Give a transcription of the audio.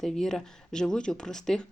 Віра живуть у простих.